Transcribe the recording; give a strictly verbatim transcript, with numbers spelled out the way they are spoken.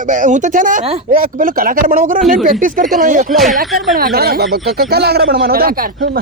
હું તો છે ને એ પેલો કલાકાર બનવો કરો ને પ્રેક્ટિસ કરતો નહીં એકલો. કલાકાર બનવા કરે? ના, ના, બ- ક- કલાકાર બનવાનો. કલાકાર.